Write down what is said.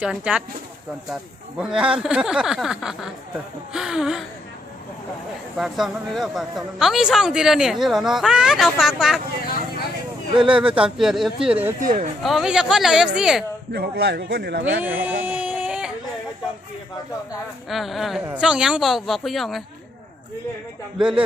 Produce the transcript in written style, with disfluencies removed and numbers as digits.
จรจัด จรจัดบ่แม่น ฝากช่องน้ำนี่เด้อฝากช่องน้ำ เอามีช่องติเดียวนี่ นี่เหรอเนาะ ฟาดเอาฝากฝาก เรื่อยๆไปจำเปลี่ยน FC FC โอ้มีจะคนแล้ว FC มี600กว่าคนนี่ล่ะ มีเออเออช่องหยังบอกพี่น้องไง เรื่อยๆ